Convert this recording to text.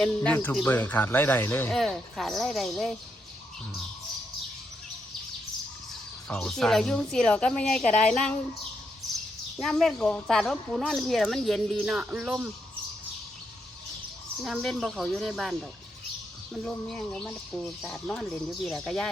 ยูทูบเบอร์ขาดรายได้เลย เออ ขาดรายได้เลย เฝ้า สิเรายุ่งสิเราก็ไม่ใหญ่ก็ได้นั่งยามเว้นก็สาดว่าปูนอนพี่ละมันเย็นดีเนาะมันลมยามเว้นบ่เขาอยู่ในบ้านดอก มันลมแห้งแล้วมันปูสาดนอนเล่นอยู่พี่ละก็ย้าย